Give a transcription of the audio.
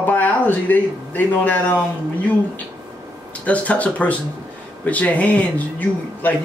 Biology, they know that when you just touch a person with your hands, you